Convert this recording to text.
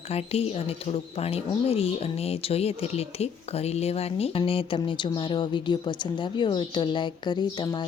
કાઢી અને થોડુંક પાણી ઉમેરી અને જોઈએ તેટલી થીક કરી લેવાની. અને તમને જો મારો આ વિડીયો પસંદ આવ્યો હોય તો લાઈક કરી તમારા.